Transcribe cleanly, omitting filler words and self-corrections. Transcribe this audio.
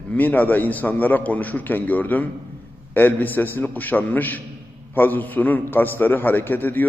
Mina'da insanlara konuşurken gördüm. Elbisesini kuşanmış, pazusunun kasları hareket ediyor.